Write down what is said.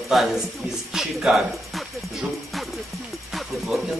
Танец из Чикаго. Жук. Футворкинг.